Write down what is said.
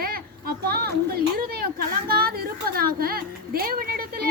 அப்பா, உங்கள் இருதயம் கலங்காது இருப்பதாக. தேவனிடத்தில்.